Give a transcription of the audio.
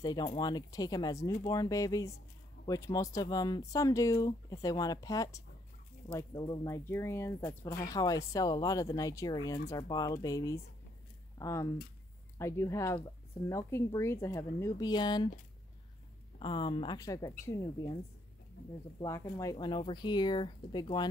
They don't want to take them as newborn babies, which most of them, some do if they want a pet, like the little Nigerians. That's how I sell a lot of the Nigerians, are bottle babies. I do have some milking breeds. I have a Nubian. Actually, I've got two Nubians. There's a black and white one over here, the big one.